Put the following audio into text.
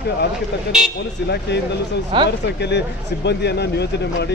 ಅದಕ್ಕೆ ತಕ್ಕಂತೆ ಪೊಲೀಸ್ ಇಲಾಖೆಯಿಂದಲೂ ಸಹ ಸುಮಾರು ಸಂಖ್ಯೆಯಲ್ಲಿ ಸಿಬ್ಬಂದಿಯನ್ನು ನಿಯೋಜನೆ ಮಾಡಿ.